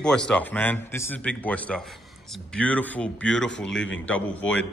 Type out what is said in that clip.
Boy stuff, man. This is big boy stuff. It's beautiful, beautiful living, double void.